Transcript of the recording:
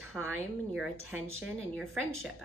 Time and your attention and your friendship.